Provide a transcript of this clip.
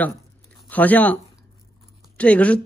好像这个是。